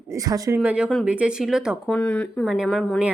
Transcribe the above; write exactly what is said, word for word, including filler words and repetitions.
শাশুড়ি মা যখন বেঁচে ছিল তখন মানে আমার মনে।